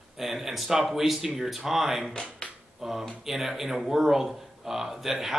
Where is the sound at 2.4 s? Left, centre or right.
Left.